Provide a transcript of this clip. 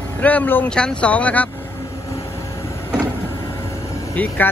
เริ่มลงชั้น2แล้วครับ พิกัด